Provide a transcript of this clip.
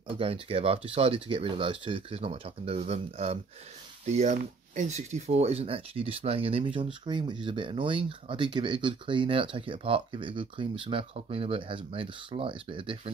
Are going together. I've decided to get rid of those two because there's not much I can do with them. The N64 isn't actually displaying an image on the screen, which is a bit annoying. I did give it a good clean out, take it apart, give it a good clean with some alcohol cleaner, but it hasn't made the slightest bit of difference.